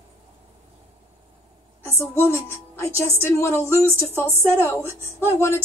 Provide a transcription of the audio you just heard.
As a woman, I just didn't want to lose to Falsetto. I wanted